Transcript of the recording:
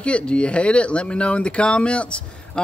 It? Do you hate it? Let me know in the comments.